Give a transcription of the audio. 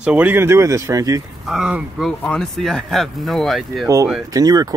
So what are you going to do with this, Frankie? Bro, honestly, I have no idea. Well, can you record?